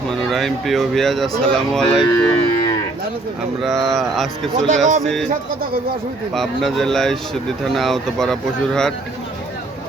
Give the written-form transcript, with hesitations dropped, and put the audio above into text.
রাহিম। প্রিয় ভিয়াজ, আসসালামু আলাইকুম। আমরা আজকে চলে আসছি পাবনা জেলায় ঈশ্বরদী থানা আওতাপাড়া পশুরহাট।